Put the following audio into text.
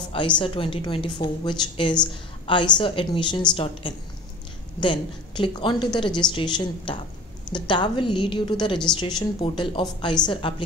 IISER 2024, which is iiseradmissions.in. Then click onto the registration tab. The tab will lead you to the registration portal of IISER.